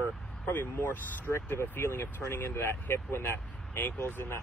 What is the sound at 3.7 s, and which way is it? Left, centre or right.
Speech, left.